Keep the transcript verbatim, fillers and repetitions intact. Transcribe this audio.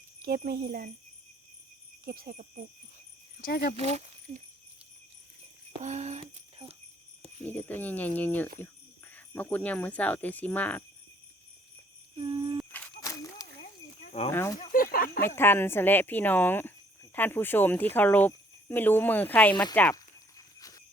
เก็บไม่ฮิลัน เก็บใส่กระปุก ใช่กระปุก ป้าดโถ่ มีแต่ตัวใหญ่ๆเยอะๆอยู่ มาขุดยามมื้อเช้าแต่สิมาก เอา ไม่ทันซะและพี่น้อง ท่านผู้ชมที่เคารพไม่รู้มือใครมาจับ